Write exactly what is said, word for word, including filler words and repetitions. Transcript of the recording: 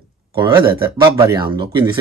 Come vedete va variando, quindi se